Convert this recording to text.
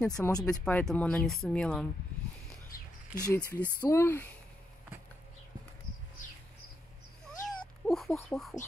Может быть, поэтому она не сумела жить в лесу. Ух, ух, ух, ух.